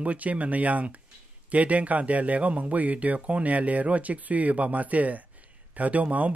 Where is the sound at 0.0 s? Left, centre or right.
Right.